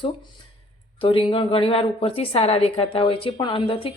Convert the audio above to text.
તો રીંગણ ઘણીવાર ઉપરથી સારા દેખાતા હોય છે, પણ અંદરથી